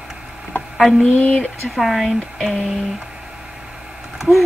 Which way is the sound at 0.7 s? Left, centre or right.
Centre.